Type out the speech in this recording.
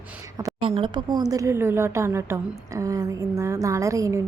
അപ്പോൾ ഞങ്ങളിപ്പോൾ പോകുന്നത് ലുലുവിലോട്ടാണ് കേട്ടോ. ഇന്ന് നാളെ റീനുവിന്റെ.